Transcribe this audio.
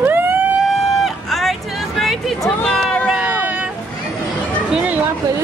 Artu's birthday tomorrow. Junior, you want to play this?